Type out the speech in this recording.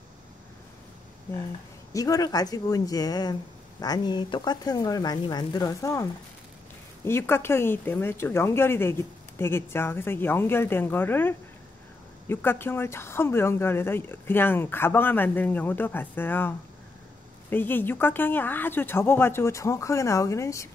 네, 이거를 가지고 이제 많이 똑같은 걸 많이 만들어서 이 육각형이기 때문에 쭉 연결이 되겠죠. 그래서 이 연결된 거를 육각형을 전부 연결해서 그냥 가방을 만드는 경우도 봤어요. 근데 이게 육각형이 아주 접어가지고 정확하게 나오기는